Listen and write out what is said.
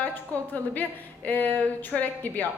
Çikolatalı bir çörek gibi yaptım.